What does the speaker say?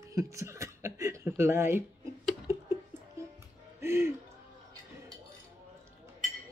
Saka lime.